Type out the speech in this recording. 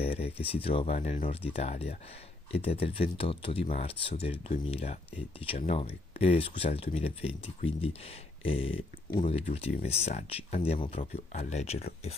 Che si trova nel nord Italia ed è del 28 di marzo del 2019, scusate, del 2020, quindi è uno degli ultimi messaggi. Andiamo proprio a leggerlo e